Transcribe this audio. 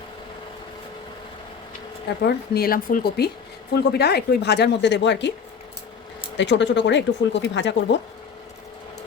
তারপর নিয়ে এলাম ফুলকপি। ফুলকপিটা একটু ওই ভাজার মধ্যে দেবো আর কি, তাই ছোটো ছোটো করে একটু ফুলকপি ভাজা করব।